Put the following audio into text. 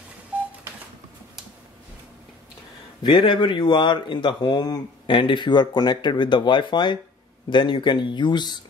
Wherever you are in the home, and if you are connected with the Wi-Fi, then you can use